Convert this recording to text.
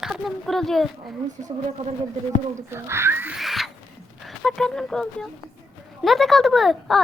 Karnım gurulduyor. Abinin sesi buraya kadar geldi, rezil olduk ya. Bak karnım gurulduyor. Nerede kaldı bu? Ha.